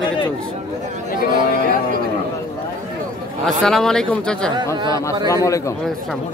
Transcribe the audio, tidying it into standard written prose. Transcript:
চলছে। আসসালামু আলাইকুম চাচা। আসসালামু আলাইকুম। ওয়ালাইকুম আসসালাম।